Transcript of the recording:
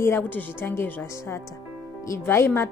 Kuti zvitange zvashata. Ibvai.